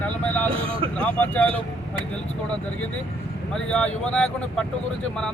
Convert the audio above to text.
44 గ్రామ పంచాయతీలు మరి గెలుచుకోవడం జరిగింది. మరి ఆ యువ నాయకుని పట్టు గురించి మన.